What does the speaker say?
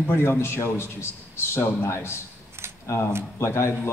Everybody on the show is just so nice. Like I